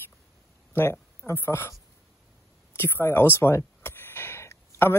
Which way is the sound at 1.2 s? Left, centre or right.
Left.